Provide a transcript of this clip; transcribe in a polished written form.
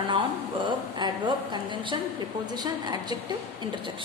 Pronoun, verb, adverb, conjunction, preposition, adjective, interjection.